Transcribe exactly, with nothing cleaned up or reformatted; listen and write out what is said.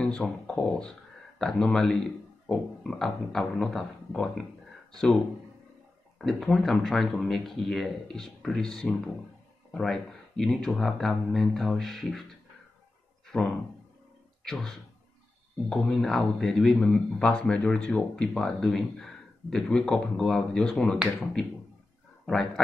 Some calls that normally oh, I, I would not have gotten. So the point I'm trying to make here is pretty simple, all right? You need to have that mental shift from just going out there the way vast majority of people are doing. They wake up and go out, they just want to get from people, right?